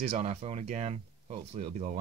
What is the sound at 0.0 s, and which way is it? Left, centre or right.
Speech, centre.